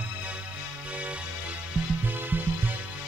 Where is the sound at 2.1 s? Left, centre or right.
Right.